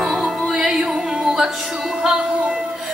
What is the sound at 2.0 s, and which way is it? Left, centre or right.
Music, centre.